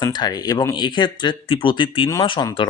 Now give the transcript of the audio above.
হারে এবং এক্ষেত্রে প্রতি 3 মাস অন্তর।